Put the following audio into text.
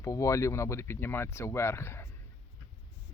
Поволі воно буде підніматися вверх.